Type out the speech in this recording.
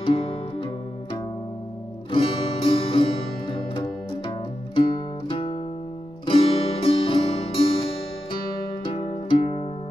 (no speech)